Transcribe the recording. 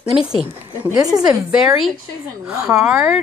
Let me see. This is a very hard.